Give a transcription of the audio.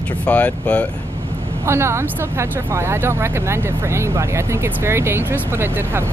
Petrified, but... Oh no, I'm still petrified. I don't recommend it for anybody. I think it's very dangerous, but I did have